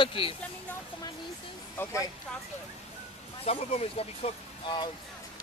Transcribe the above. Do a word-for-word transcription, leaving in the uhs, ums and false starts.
Cookie. Let me know for my nieces. Okay. White chocolate. Some of them is gonna be cooked. Uh,